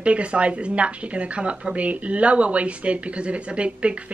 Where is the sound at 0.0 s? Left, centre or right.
Right.